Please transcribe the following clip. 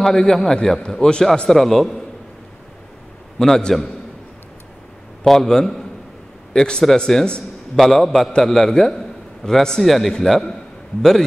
Haligi gapni aytyapti. O'sha astrolog, munajjim, folbin, ekstrasens, balo battarlarga rossiyaliklar bir.